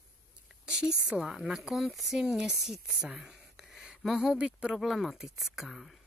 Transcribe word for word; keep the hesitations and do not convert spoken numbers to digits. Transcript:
Čísla na konci měsíce mohou být problematická.